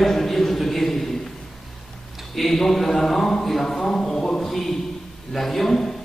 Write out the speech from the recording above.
Je veux dire, je te guérirai. Et donc la maman et l'enfant ont repris l'avion.